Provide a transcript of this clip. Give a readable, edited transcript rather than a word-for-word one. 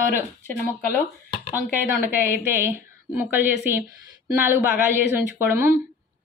చిన్న ముక్కలు, వంకాయ దొండకాయ అయితే ముక్కలు చేసి 4 భాగాలు చేసి ఉంచుకోవడము.